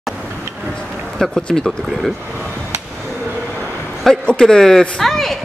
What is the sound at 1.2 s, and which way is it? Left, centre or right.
Speech, centre.